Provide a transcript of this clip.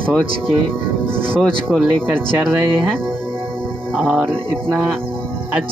सोच को लेकर चल रहे हैं और इतना।